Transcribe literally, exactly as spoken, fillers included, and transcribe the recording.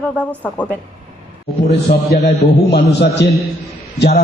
ব্যবস্থা করবেন। উপরে সব জায়গায় বহু মানুষ আছেন যারা।